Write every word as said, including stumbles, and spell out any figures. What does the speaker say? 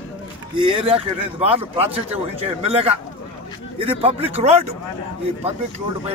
ఈ ఏరియాకి ఎనిమిది మార్లు ప్రాతినిధ్యం వహించే ఎమ్మెల్యేగా ఇది పబ్లిక్ రోడ్డు. ఈ పబ్లిక్ రోడ్డుపై.